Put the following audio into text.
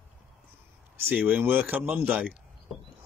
See you in work on Monday.